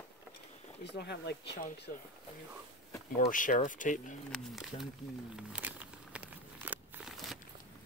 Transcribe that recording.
These don't have like chunks of More sheriff tape. Chunky.